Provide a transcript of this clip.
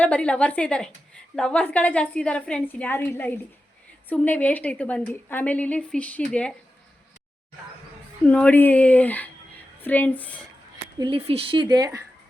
ಬರೀ ಲವರ್ಸೇ ಇದ್ದಾರೆ, ಲವರ್ಸ್ಗಳೇ ಜಾಸ್ತಿ ಇದ್ದಾರೆ ಫ್ರೆಂಡ್ಸ್, ಇನ್ಯಾರೂ ಇಲ್ಲ ಇಲ್ಲಿ. ಸುಮ್ಮನೆ ವೇಸ್ಟ್ ಆಯಿತು ಬಂದು. ಆಮೇಲೆ ಇಲ್ಲಿ ಫಿಶ್ ಇದೆ ನೋಡಿ ಫ್ರೆಂಡ್ಸ್, ಇಲ್ಲಿ ಫಿಶ್ ಇದೆ.